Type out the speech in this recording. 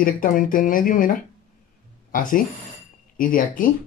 Directamente en medio, mira. Así. Y de aquí.